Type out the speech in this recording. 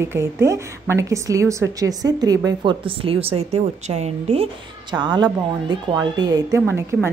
అయితే మనకి స్లీవ్స్ వచ్చేసి 3/4 స్లీవ్స్ అయితే వచ్చాయండి. చాలా బాగుంది క్వాలిటీ అయితే మనకి.